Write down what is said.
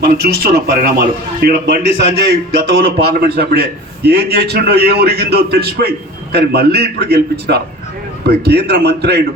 మనం చూస్తున్న పరిణామాలు. ఇక్కడ బండి సంజయ్ గతంలో పార్లమెంట్ సభ్యుడే, ఏం చేసిండో ఏం ఒరిగిందో తెలిసిపోయి, కానీ మళ్ళీ ఇప్పుడు గెలిపించినారు. కేంద్ర మంత్రి అయిండు.